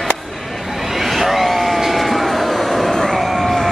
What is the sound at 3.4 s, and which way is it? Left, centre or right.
Music, centre.